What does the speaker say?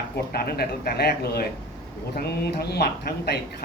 กดดันตั้งแต่แรกเลยโอ้โหทั้งหมัดทั้งเตะ